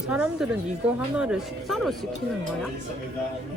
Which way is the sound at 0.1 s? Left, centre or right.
Centre.